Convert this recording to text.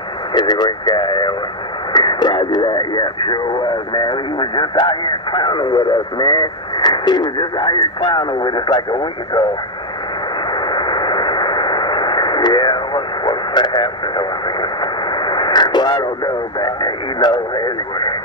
He's a great guy, Roger that, yep, sure was, man. He was just out here clowning with us, man. He was just out here clowning with us like a week ago. Yeah, what happened to him? Well, I don't know, but, you know,